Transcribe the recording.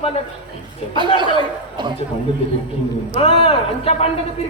ಅಂಚ ಪಂಡದ. ಹಾ, ಅಂಚ ಪಂಡದ.